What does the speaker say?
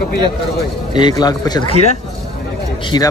1,75। खीरा? खीरा।